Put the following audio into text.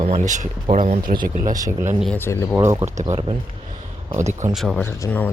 মালিশ পড়া মন্ত্র যেগুলো, সেগুলো নিয়ে চাইলে বড়ও করতে পারবেন। অধিকক্ষণ সহবাসের জন্য।